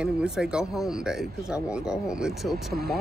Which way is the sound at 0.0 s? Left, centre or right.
Centre.